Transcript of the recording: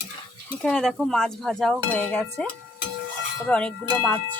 এখানে দেখো মাছ ভাজাও হয়ে গেছে, তবে অনেকগুলো মাছ।